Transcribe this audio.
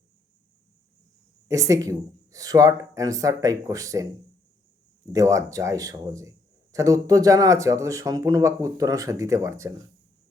SAQ, short answer type question দেওয়া যায় সহজে। সাথে উত্তর জানা আছে, অথচ সম্পূর্ণ বাক্য উত্তর অংশ দিতে পারছে না।